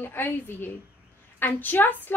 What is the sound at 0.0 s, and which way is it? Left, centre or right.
A woman's voice, left.